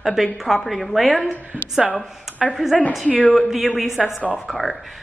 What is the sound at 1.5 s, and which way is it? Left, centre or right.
Speech, right.